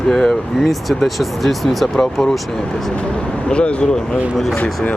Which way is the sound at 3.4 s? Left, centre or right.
Left.